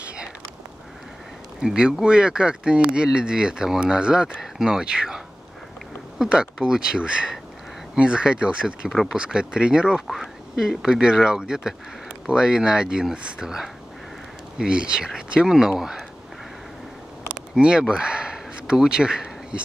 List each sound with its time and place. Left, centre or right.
1.6 s speech: centre
10.0 s speech: centre
17.6 s a sound: centre